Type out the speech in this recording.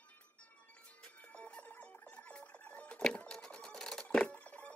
(no speech)